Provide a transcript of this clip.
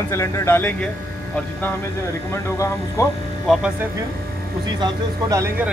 Cylinder डालेंगे और जितना हमें रिकमेंड होगा हम उसको वापस से फिर उसी हिसाब से उसको डालेंगे।